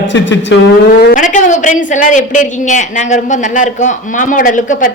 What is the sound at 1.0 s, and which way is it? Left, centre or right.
A woman's voice, left.